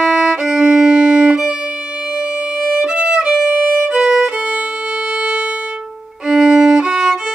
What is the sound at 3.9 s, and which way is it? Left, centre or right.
Violin, centre.